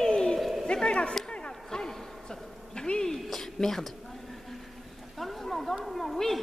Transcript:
C'est pas grave, c'est pas grave. Allez. Oui. Merde. Dans le mouvement, oui.